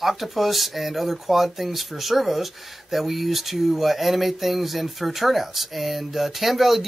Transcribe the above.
Octopus and other quad things for servos that we use to animate things and throw turnouts. And Tam Valley